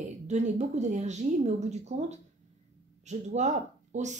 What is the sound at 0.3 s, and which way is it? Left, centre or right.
A woman's voice, right.